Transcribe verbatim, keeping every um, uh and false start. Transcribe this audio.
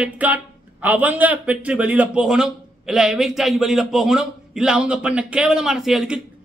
Red card அவங்க பெற்று வெளியில போகணும், இல்ல எவிக்ட் ஆகி வெளியில போகணும், இல்ல அவங்க பண்ண கேவலமான செயலுக்கு.